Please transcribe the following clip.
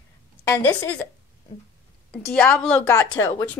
And this is Diablo Gato, which